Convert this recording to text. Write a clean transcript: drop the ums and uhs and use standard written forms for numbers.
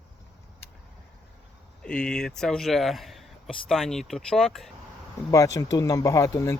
І це вже останній точок. Як бачимо, тут нам багато не